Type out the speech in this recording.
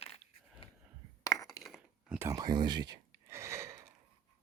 А там хай лежить.